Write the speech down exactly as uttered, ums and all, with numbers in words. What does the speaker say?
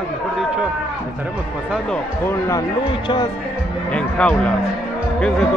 Mejor dicho, estaremos pasando con las luchas en jaulas. Quédense.